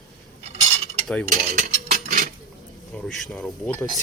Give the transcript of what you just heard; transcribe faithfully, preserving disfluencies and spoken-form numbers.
Тайвань. Ручна робота.